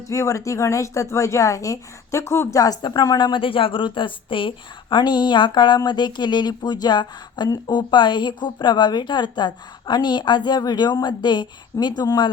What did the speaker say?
पृथ्वीवरती गणेश तत्व जे आहे ते खूप जास्त प्रमाणामध्ये जागृत असते आणि या काळामध्ये केलेली पूजा उपाय हे खूप प्रभावी ठरतात. आणि आज या व्हिडिओमध्ये मी तुम्हाला.